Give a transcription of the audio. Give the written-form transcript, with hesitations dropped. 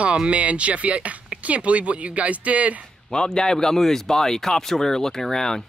Oh man, Jeffy, I can't believe what you guys did. Well, Dad, we got to move his body. Cops over there looking around.